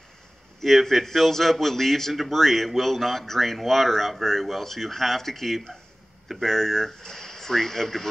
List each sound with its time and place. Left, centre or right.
0.6 s a man's voice: centre